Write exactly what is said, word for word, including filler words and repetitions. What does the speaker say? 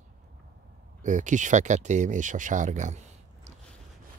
Kis feketém és a sárgám.